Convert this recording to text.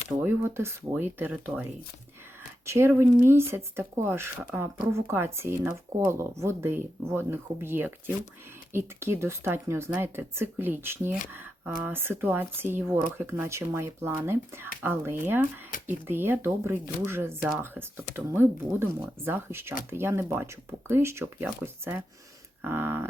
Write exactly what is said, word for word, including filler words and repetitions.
Відстоювати свої території. Червень місяць також провокації навколо води, водних об'єктів і такі достатньо, знаєте, циклічні ситуації. Ворог, як наче, має плани, але іде добрий дуже захист. Тобто ми будемо захищати. Я не бачу поки, щоб якось це.